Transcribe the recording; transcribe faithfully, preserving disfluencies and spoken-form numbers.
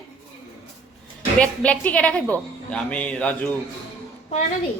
Black black টি কেটা খাইবো? আমি, রাজু। পড়াটা।